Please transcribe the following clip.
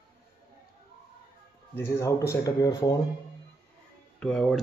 This is how to set up your phone to avoid.